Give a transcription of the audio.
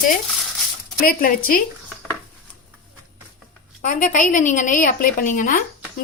பிளேட்டில் வச்சு பாருங்க, கையில் நீங்கள் நெய் அப்ளை பண்ணீங்கன்னா.